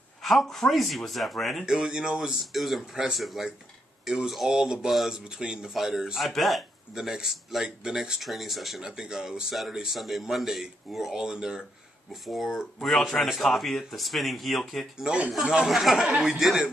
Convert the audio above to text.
How crazy was that, Brandon? It was, you know, it was impressive. Like, it was all the buzz between the fighters. I bet. The next training session. I think it was Saturday, Sunday, Monday. We were all in there before. We were all trying to copy it, the spinning heel kick. No, we didn't.